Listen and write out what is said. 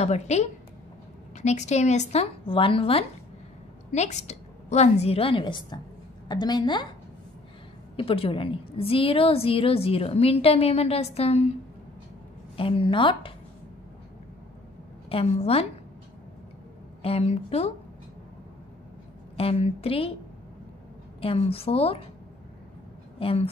కాబట్టి నెక్స్ట్ ఏం వేస్తాం? 1 1, నెక్స్ట్ 1 0 అని వేస్తాం. అర్థమైందా? ఇప్పుడు చూడండి, 0 0 0 మిన్ టర్మ్ ఏమని రాస్తాం? M naught, M1, M2, M3, M4, M.